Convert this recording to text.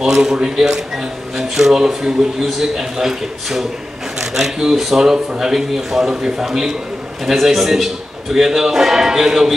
All over India, and I'm sure all of you will use it and like it. So thank you, Saurabh, for having me a part of your family. And as I said, together we